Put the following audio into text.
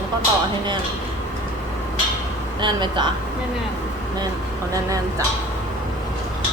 ข้อต่อให้แน่น แน่นไหมจ๊ะ ไม่แน่น แน่นเอาแน่นๆจ้ะ